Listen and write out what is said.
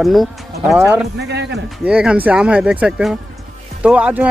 और ये घनश्याम है, देख सकते हो। तो आज जो है।